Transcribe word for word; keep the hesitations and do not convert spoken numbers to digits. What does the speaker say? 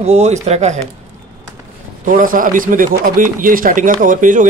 वो इस तरह का है थोड़ा सा। अब इसमें देखो, अभी ये स्टार्टिंग का कवर पेज हो गया।